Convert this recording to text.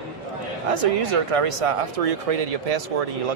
As a user, Clarissa, after you created your password and you log